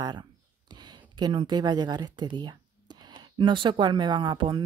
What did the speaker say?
Que nunca iba a llegar este día. No sé cuál me van a poner.